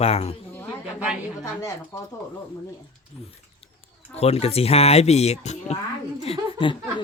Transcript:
ปัง คิดอยากได้ บ่ทันแล้วขอโทษโลดมื้อนี้ คนก็สิหายไปอีก ว้าย